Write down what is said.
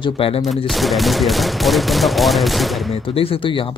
जो पहले मैंने जिसको डैमेज दिया था, और एक बंदा और है उसी घर में। तो देख सकते हो यहाँ।